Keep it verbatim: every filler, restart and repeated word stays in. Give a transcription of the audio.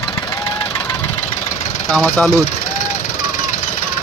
कामं चालू आहेत.